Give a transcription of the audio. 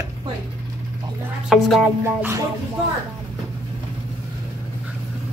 Wait. Oh, crap, someone's coming. Hide. Start.